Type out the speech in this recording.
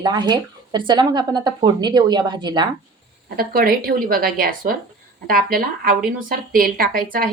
आहे. तर चला मग आपण आता फोडणी देऊया भाजीला. आता कढई ठेवली बघा गॅसवर. आता आपल्याला आवडीनुसार तेल टाकायचं आहे.